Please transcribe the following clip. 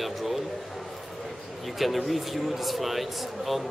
Drone. You can review these flights on